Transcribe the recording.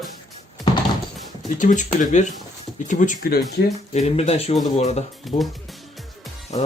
2,5 kilo 1, 2,5 kilo 2. Elim birden şey oldu bu arada. Bu.